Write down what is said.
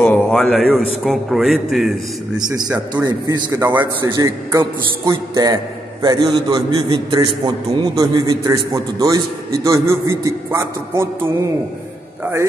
Olha aí os concluintes, licenciatura em Física da UFCG Campus Cuité, período 2023.1, 2023.2 e 2024.1. Tá aí.